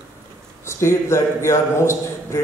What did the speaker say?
State that we are most